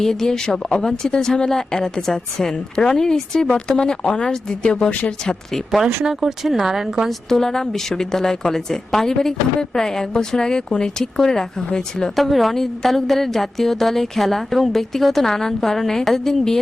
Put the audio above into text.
বিয়ে দিয়ে সব অবাঞ্ছিত ঝামেলা এড়াতে চাচ্ছেন। রনির স্ত্রী বর্তমানে অনার্স দ্বিতীয় বর্ষের ছাত্রী, পড়াশোনা করছেন নারায়ণগঞ্জ তোলারাম বিশ্ববিদ্যালয় কলেজে। পারিবারিকভাবে প্রায় এক বছর আগে কনে ঠিক করে রাখা হয়েছিল। তবে রনি তালুকদারের জাতীয় দলে খেলা এবং ব্যক্তিগত নানান কারণে এতদিন বিয়ে